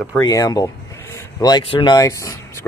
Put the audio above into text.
The preamble. Likes are nice.